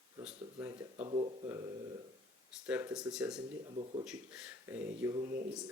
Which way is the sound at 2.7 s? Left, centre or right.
Centre.